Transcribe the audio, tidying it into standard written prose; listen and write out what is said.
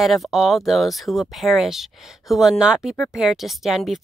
Of all those who will perish, who will not be prepared to stand before.